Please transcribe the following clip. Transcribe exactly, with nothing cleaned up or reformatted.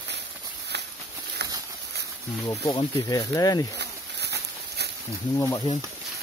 Nuam pawh kan ti ve hle a ni. Hnung lamah hian.